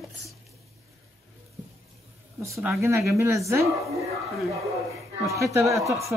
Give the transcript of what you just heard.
بصوا العجينة جميلة إزاي، وريحتها بقى تحفة.